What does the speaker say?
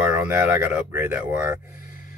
On that. I got to upgrade that wire.